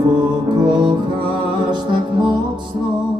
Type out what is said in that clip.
Pokochasz tak mocno.